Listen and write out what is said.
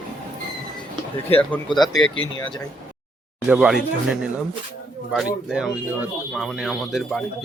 দেখি এখন কোথা থেকে কি নেওয়া যায়। যা বাড়ির জন্য নিলাম, বাড়িতে আমি মানে আমাদের বাড়ির।